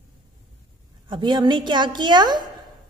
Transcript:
अभी हमने क्या किया?